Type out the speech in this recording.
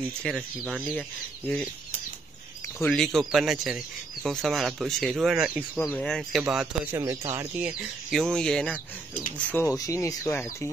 खींच के रस्सी बांधी है, ये खुली के ऊपर ना चले। कौन सा हमारा शेरू है ना, इसको हमने इसके बाद थोड़े से हमने तार दिए, क्यों ये ना उसको होश ही नहीं इसको है थी।